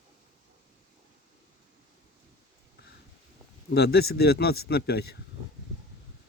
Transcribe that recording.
Да, 10-19 на 5.